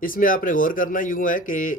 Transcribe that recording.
इसमें आपने गौर करना यूँ है कि।